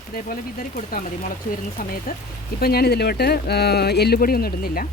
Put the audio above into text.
ഇതേപോലെ വിതറി കൊടുത്താൽ മതി മുളച്ച് വരുന്ന സമയത്ത്. ഇപ്പം ഞാൻ ഇതിലോട്ട് എല്ലുപൊടിയൊന്നും ഇടുന്നില്ല.